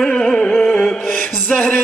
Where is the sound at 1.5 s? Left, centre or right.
Centre.